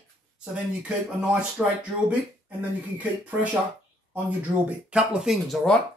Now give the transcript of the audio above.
So then you keep a nice straight drill bit, and then you can keep pressure on your drill bit. Couple of things, all right?